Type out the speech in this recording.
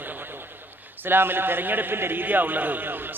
ഇസ്ലാമിൽ തെരഞ്ഞെടുപ്പിന്റെ രീതിയാ ഉള്ളത്.